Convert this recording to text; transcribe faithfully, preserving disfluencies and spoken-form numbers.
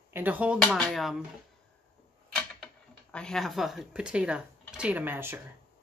And to hold my, um, I have a potato, potato masher.